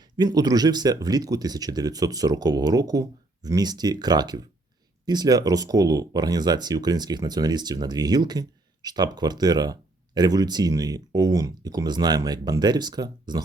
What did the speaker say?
Він одружився влітку 1940 року в місті Краків. Після розколу Організації українських націоналістів на дві гілки, штаб-квартира революційної ОУН, яку ми знаємо як Бандерівська,